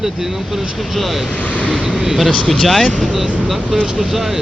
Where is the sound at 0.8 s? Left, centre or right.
Centre.